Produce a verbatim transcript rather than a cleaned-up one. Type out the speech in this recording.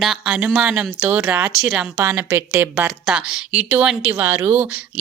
అనుమానంతో రాచి రంపాన పెట్టే భర్త, ఇటువంటి వారు.